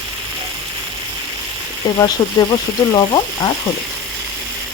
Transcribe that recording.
এবার দেবো শুধু লবণ আর হলুদ।